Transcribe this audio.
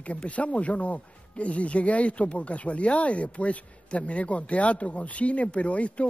Que empezamos, yo no llegué a esto por casualidad y después terminé con teatro, con cine, pero esto.